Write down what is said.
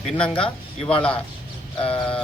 భిన్నంగా ఇవాళ.